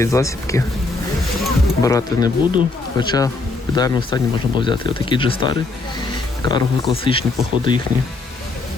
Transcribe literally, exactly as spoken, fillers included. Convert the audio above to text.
Засібки брати не буду, хоча в ідеальному стані можна було взяти отакі G-стари, карго класичні, походу, їхні.